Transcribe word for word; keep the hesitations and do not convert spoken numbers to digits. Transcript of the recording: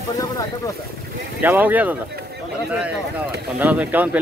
क्या भाव गया दादा? पंद्रह सौ इक्यावन। पंद्रह सौ इक्यावन।